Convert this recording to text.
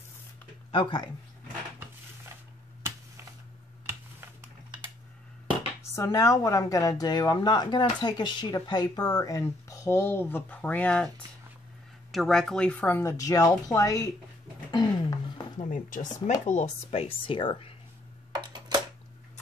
Okay. So now what I'm going to do, I'm not going to take a sheet of paper and pull the print directly from the gel plate. Let me just make a little space here.